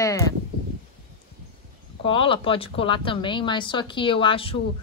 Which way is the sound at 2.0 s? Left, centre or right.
Centre.